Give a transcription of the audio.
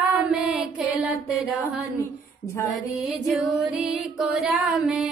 में खेलत रहनी, झरी झूरी कोरा में।